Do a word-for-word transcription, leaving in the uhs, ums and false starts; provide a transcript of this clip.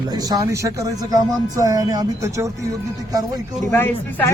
शहानिशा करायचं काम आमचं आहे आणि आम्ही त्याच्यावरती योग्य ती कारवाई करू. डीवायएसपी साहेब.